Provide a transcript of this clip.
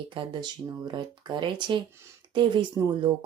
એકાદશીનું વ્રત કરે છે તે વિષ્ણુ લોક.